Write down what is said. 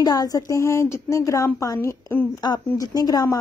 डाल सकते हैं। जितने ग्राम पानी आप जितने ग्राम।